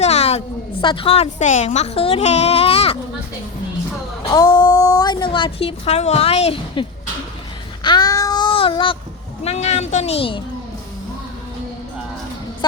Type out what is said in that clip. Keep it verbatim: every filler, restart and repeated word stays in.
อสะท้อนแสงมาคือแท้ โอ้ยนึกว่าทีมคอนวอย อ้าวล็อกนางงามตัวนี้